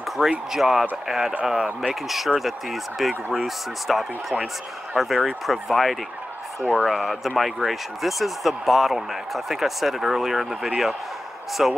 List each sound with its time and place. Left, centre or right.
0.5 s speech: centre
6.6 s speech: centre
6.9 s speech: centre